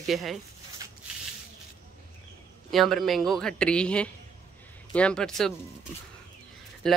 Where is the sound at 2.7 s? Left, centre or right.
Centre.